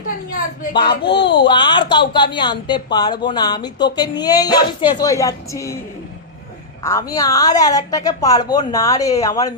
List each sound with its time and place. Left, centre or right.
0.7 s speech: centre
1.0 s speech: left
1.4 s a woman's voice: centre
6.8 s a woman's voice: centre